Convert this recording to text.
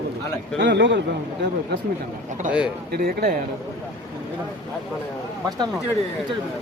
Local press meet అన్న. ఇక్కడ ఎక్కడే? Bus stand.